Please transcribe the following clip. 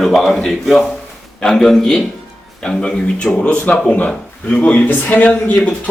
마감이 되어 있고요. 양변기 위쪽으로 수납 공간, 그리고 이렇게 세면기부터